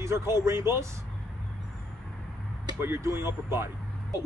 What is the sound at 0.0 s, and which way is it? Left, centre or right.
Speech, right.